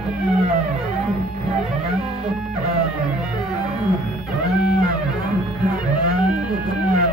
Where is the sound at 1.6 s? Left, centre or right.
Centre.